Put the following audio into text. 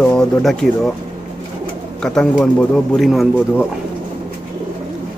ದೊಡ್ಡಕ್ಕಿ ಇದು, ಕತಂಗು ಅನ್ಬೋದು, ಬುರಿನೂ ಅನ್ಬೋದು.